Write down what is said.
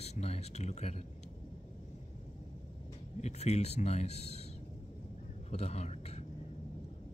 It's nice to look at it. It feels nice for the heart.